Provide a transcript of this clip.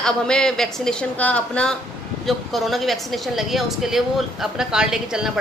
अब हमें वैक्सीनेशन का अपना जो कोरोना की वैक्सीनेशन लगी है उसके लिए वो अपना कार्ड लेके चलना पड़ता।